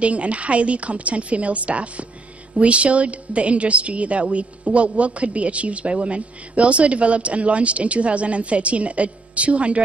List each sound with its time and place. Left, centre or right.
0.0 s a woman's voice: right